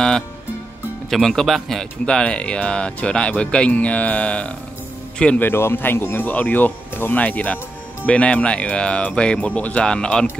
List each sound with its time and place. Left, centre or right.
1.1 s speech: centre
5.4 s speech: left; by 10.2 s centre